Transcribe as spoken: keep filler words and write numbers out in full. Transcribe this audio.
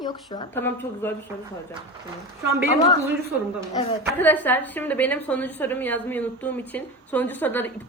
Yok şu an. Tamam, çok zor bir soru soracağım. Şu an benim Ama- dokuzuncu sorumda mı? Evet. Arkadaşlar, şimdi benim sonuncu sorumu yazmayı unuttuğum için sonuncu soruları.